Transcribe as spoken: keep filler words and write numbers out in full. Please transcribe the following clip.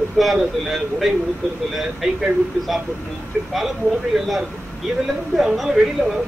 உட்கார்றதுல, உடை உடுத்துறதுல, கை கழுவிட்டு சாப்பிடணும், இப்படி பல முறைமைகள்லாம் இருக்கு. இதுல இருந்து அவனால வெளியில வர